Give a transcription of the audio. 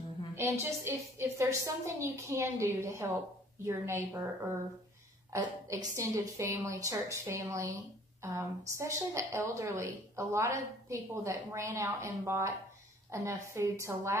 And just if there's something you can do to help your neighbor or extended family, church family, especially the elderly. A lot of people that ran out and bought enough food to last.